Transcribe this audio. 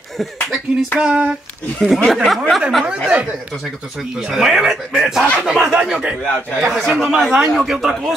The King is back. Muévete, muévete, muévete. Entonces, Muévete. Me estás haciendo más daño que. Cuidado, Estás haciendo más daño que otra cosa.